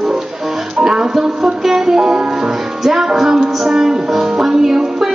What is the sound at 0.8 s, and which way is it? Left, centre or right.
Speech, centre.